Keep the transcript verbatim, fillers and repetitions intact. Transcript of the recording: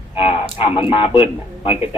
อ่าถ้ามันมาเบิ้ลน่ะมันก็จะ